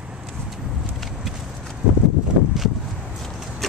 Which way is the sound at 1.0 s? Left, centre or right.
Centre.